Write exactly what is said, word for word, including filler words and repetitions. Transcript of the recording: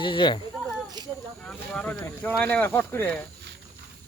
চড়াই না ফট করে।